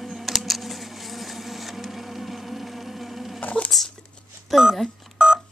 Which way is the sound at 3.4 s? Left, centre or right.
Left.